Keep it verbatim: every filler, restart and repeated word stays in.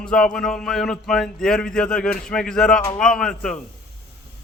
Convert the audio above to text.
Abone olmayı unutmayın. Diğer videoda görüşmek üzere. Allah'a emanet olun.